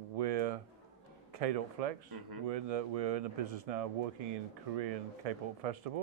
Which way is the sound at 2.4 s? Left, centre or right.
Right.